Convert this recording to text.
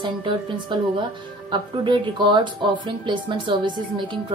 Centred principle होगा। Up to date records, offering placement services, making।